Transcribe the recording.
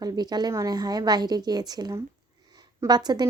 বিকালে মনে হয় বাইরে গিয়েছিলাম বাচ্চাদের।